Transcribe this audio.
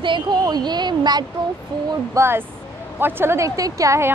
देखो ये metro food bus, और चलो देखते हैं क्या है।